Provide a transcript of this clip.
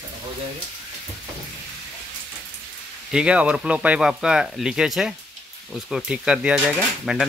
हो जाएगा। ठीक है, ओवरफ्लो पाइप आपका लीकेज है, उसको ठीक कर दिया जाएगा। मेंटेनेंस।